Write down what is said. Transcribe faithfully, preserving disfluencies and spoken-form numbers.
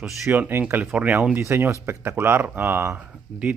Construcción en California. Un diseño espectacular. Uh,